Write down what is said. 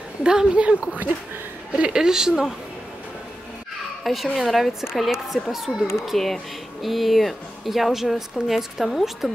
Да, меняем кухню. Решено. А еще мне нравится коллекция посуды в Икее. И я уже склоняюсь к тому, чтобы